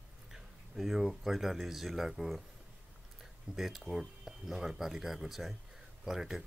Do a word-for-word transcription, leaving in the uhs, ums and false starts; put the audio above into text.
यो कैलाली जिल्लाको बेदकोट नगरपालिकाको चाहिँ पर्यटक।